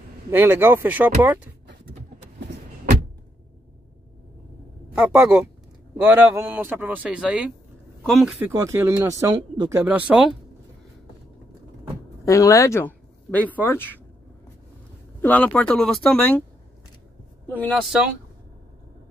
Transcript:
Bem legal, fechou a porta. Apagou. Agora vamos mostrar pra vocês aí como que ficou aqui a iluminação do quebra-sol. Em LED, ó, bem forte. E lá na porta-luvas também, iluminação.